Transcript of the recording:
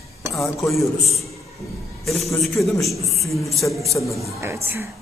Ha, koyuyoruz. Elif, gözüküyor değil mi? Suyun yükselip yükselmediği. Evet.